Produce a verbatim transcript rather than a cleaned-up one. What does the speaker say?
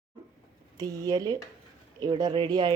തീയൽ ഇവിടെ റെഡിയായി.